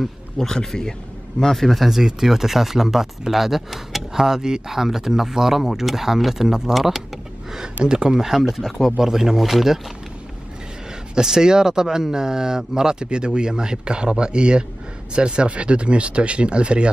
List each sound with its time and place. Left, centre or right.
0.0 s a man's voice: centre
2.0 s speech: centre
4.1 s a man's voice: centre
7.8 s speech: right
8.3 s speech: centre
11.1 s speech: centre; by 16.9 s right